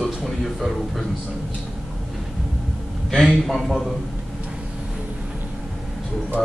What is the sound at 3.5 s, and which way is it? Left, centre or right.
Speech, centre.